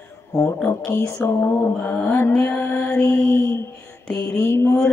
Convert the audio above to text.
होठों की शोभा न्यारी, तेरी।